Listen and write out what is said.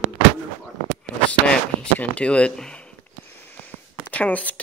Oh snap, he's gonna do it. Kind of.